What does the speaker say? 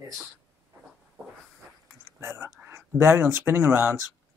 Yes. Better. The baryon spinning around.